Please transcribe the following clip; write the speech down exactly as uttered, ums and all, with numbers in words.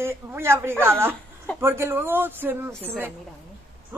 Muy abrigada. Porque luego se, se me... Sí, pero mira, ¿eh?